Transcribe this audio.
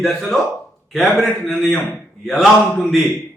దశలో కేబినెట్ నిర్ణయం ఎలా ఉంటుంది?